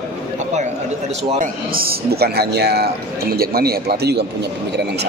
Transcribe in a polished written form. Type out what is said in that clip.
Apa ya? Ada suara. Bukan hanya temen Jakmania ya, pelatih juga punya pemikiran yang sama.